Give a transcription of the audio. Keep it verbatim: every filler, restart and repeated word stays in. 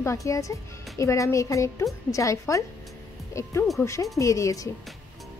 বাকি আছে। এবার আমি এখানে একটু জায়ফল একটু ঘষে দিয়ে দিয়েছি।